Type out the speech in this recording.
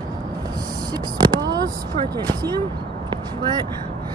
Six balls, probably can't see them, but.